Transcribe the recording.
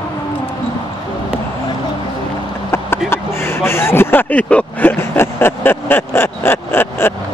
Dai, oh.